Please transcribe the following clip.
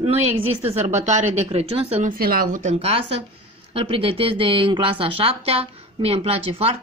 Nu există sărbătoare de Crăciun să nu fi avut în casă. Îl pregătesc de în clasa 7-a, mie îmi place foarte.